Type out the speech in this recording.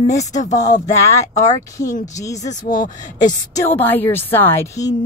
Midst of all that, our King Jesus is still by your side. He